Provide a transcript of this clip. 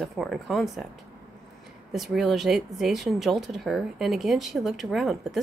A foreign concept. This realization jolted her, and again she looked around, but this